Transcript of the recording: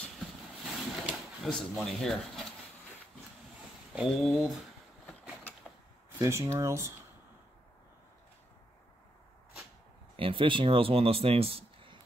This is money here. Old fishing reels. And fishing reels, one of those things.